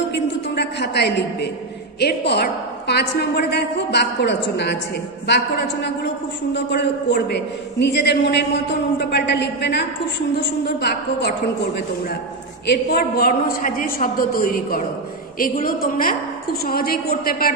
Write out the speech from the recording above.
কিন্তু তোমরা খাতায় লিখবে। এরপর 5 নম্বরে দেখো বাক্য রচনা আছে। বাক্য রচনাগুলো খুব সুন্দর করে করবে, নিজেদের মনের মতন উল্টোপাল্টা লিখবে না, খুব সুন্দর সুন্দর বাক্য গঠন করবে তোমরা। এরপর বর্ণ সাজিয়ে শব্দ তৈরি করো, এগুলো তোমরা খুব সহজেই করতে পারবে।